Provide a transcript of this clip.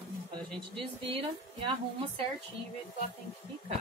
Agora a gente desvira e arruma certinho o jeito que ela tem que ficar.